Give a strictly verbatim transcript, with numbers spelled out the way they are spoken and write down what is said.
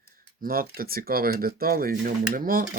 Надто цікавих деталей в ньому нема.